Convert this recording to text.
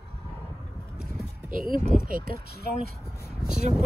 Chị ư một phải cái chỉ trong đi. Chỉ trong.